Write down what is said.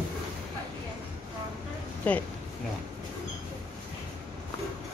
对。